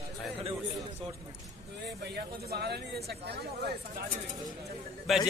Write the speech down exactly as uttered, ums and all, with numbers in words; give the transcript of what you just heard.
तो ये भैया को दोबारा नहीं दे सकते ना।